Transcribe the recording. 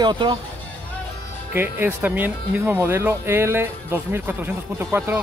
Otro que es también mismo modelo L2400.4.